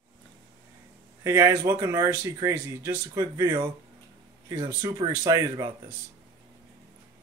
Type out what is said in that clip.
Hey guys, welcome to RC Crazy. Just a quick video because I'm super excited about this.